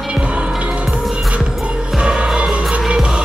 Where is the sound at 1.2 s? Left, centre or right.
Right.